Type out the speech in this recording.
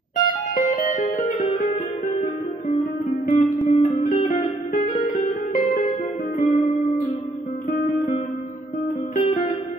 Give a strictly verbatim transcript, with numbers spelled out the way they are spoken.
(no speech)